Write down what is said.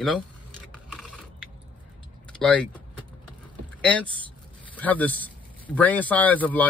You know? Like, ants have this brain size of